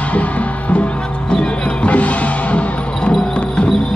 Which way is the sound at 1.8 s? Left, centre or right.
Left.